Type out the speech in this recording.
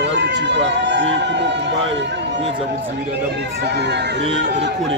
Vari kutipa kuno kuMbare kuedza kudzivirira dambudziko rekorera.